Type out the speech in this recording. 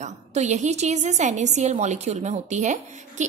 तो यही चीज इस NaCl molecule में होती है कि।